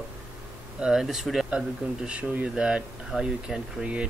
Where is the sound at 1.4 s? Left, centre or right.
Centre.